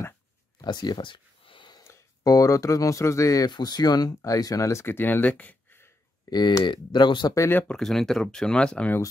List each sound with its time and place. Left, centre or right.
0.6 s speech: left
2.2 s speech: left
3.4 s speech: left
4.2 s speech: left
6.3 s speech: left
7.6 s speech: centre